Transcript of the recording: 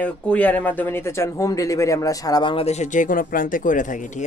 কুরিয়ারের মাধ্যমে নিতে চান, হোম ডেলিভারি আমরা সারা বাংলাদেশের যে কোনো প্রান্তে করে থাকি, ঠিক।